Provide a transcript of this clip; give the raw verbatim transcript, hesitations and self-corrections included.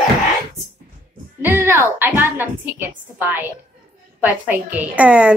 No, no, no. I got enough tickets to buy it by playing games. And.